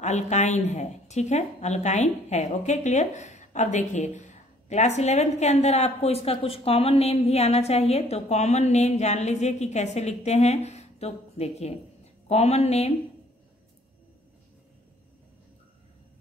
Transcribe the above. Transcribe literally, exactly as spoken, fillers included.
Alkyne है, ठीक है, अल्काइन है। Okay clear. अब देखिए क्लास इलेवेंथ के अंदर आपको इसका कुछ कॉमन नेम भी आना चाहिए, तो कॉमन नेम जान लीजिए कि कैसे लिखते हैं। तो देखिए कॉमन नेम।